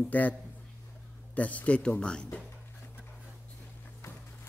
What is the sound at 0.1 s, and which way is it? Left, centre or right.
Speech, left.